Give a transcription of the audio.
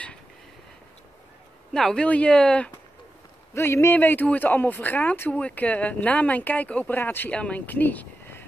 Nou, wil je meer weten hoe het allemaal vergaat? Hoe ik na mijn kijkoperatie aan mijn knie